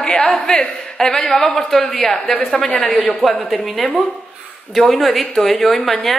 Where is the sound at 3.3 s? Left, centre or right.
Centre.